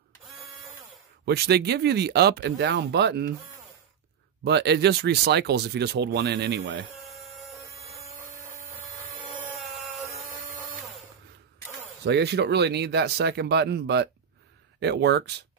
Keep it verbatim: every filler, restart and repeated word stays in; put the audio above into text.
Which they give you the up and down button, but it just recycles if you just hold one in anyway. So I guess you don't really need that second button, but it works.